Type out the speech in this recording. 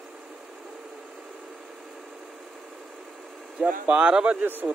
जब 12 बजे सो।